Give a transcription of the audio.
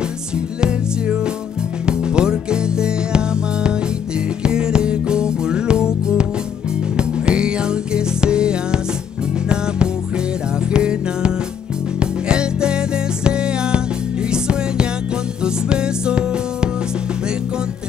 En silencio, porque te ama y te quiere como un loco. Y aunque seas una mujer ajena, él te desea y sueña con tus besos. Me